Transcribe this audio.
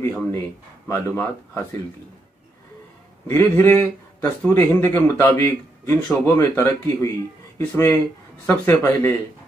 भी हमने मालूमात हासिल की। धीरे धीरे दस्तूर हिंद के मुताबिक जिन शोबों में तरक्की हुई, इसमें सबसे पहले।